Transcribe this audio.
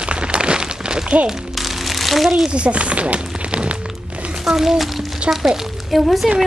Okay, I'm gonna use this as a sled. Oh man, chocolate. It wasn't really.